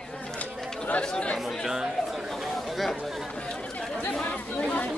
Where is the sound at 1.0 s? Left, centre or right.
Left.